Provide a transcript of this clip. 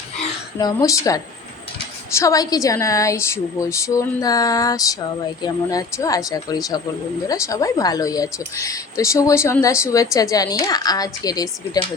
নমস্কার সবাইকে জানাই শুভ সন্ধ্যা। সবাই কেমন আছো? আশা করি সকল বন্ধুরা সবাই ভালোই আছো। তো শুভ সন্ধ্যার শুভেচ্ছা জানিয়ে আজকে রেসিপিটা।